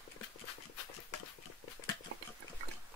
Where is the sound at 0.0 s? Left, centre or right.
Left.